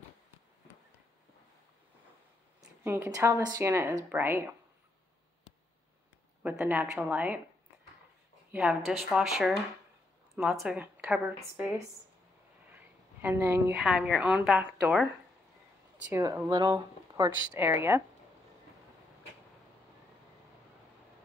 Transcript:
And you can tell this unit is bright with the natural light. You have a dishwasher, lots of cupboard space, and then you have your own back door to a little porched area.